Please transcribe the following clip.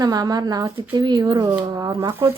ನಮ್ಮ ಮಾಮಾರು ನಾವು ತಿಂತೀವಿ, ಇವರು ಅವ್ರ ಮಕ್ಕಳು.